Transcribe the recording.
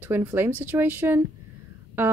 Twin flame situation.